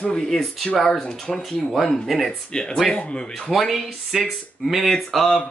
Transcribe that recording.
This movie is 2 hours and 21 minutes. Yeah, it's a long movie. 26 minutes of